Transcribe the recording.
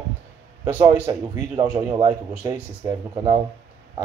Pessoal, é isso aí. O vídeo, dá o joinha, o like, eu gostei, se inscreve no canal.